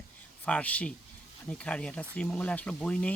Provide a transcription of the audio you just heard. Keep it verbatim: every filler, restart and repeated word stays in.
ফার্সি মানে খাড়ি, এটা শ্রীমঙ্গলে আসলে বই নেই।